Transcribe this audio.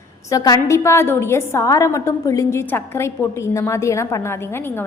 So கண்டிப்பாக அதோடைய சாறை மட்டும் பிழிஞ்சு சர்க்கரை போட்டு இந்த மாதிரியெல்லாம் பண்ணாதீங்க. நீங்கள்.